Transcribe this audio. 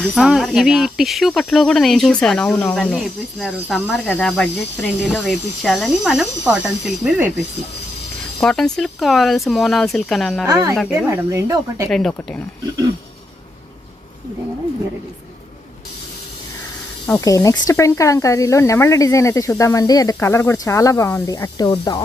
ఇవి టిష్యూ పట్టులో కూడా నేను చూసాను. అవును. ఇవన్నీ వేపిస్తున్నారు. సమ్మర్ కదా, బడ్జెట్ ఫ్రెండ్లీలో వేపించాలని మనం కాటన్ సిల్క్ మీద వేపిస్తున్నాం. Cotton silk, Moonal silk అని అన్నారు. ఇదే మేడం, రెండు ఒకటే. రెండు ఒకటేనా? ఇదే కదా, ఇది వేరే design. Okay, next pen కలంకారీలో నెమళ్ళ design అయితే చూద్దామండి. అది కలర్ కూడా చాలా బాగుంది. అటు.